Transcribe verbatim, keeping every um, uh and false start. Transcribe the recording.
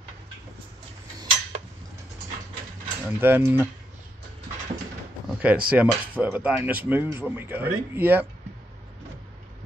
And then, okay, let's see how much further down this moves when we go. Ready? Yep.